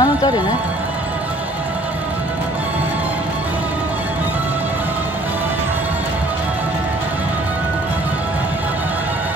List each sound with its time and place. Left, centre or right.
0.0 s music: centre